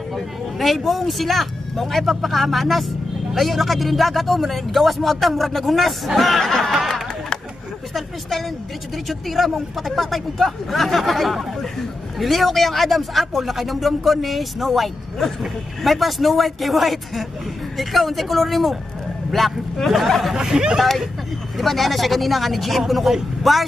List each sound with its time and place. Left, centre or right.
0.1 s speech: centre
6.4 s a sound: centre
7.9 s speech: centre
20.3 s speech: right
20.7 s speech: centre